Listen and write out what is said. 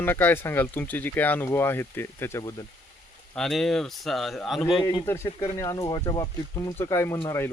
काय सांगाल, तुमचे जे काही अनुभव आहेत ते त्याच्याबद्दल? आणि अनुभव खूप म्हणजे इतर शेतकऱ्यांनी अनुभवाच्या बाबतीत तुमचं काय म्हणणं राहील?